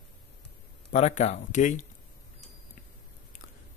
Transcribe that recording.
para cá, ok?